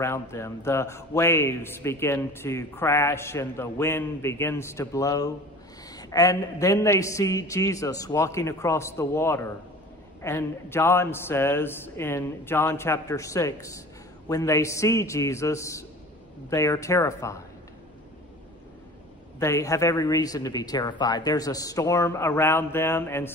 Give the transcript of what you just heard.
Around them. The waves begin to crash and the wind begins to blow. And then they see Jesus walking across the water. And John says in John chapter 6, when they see Jesus, they are terrified. They have every reason to be terrified. There's a storm around them, and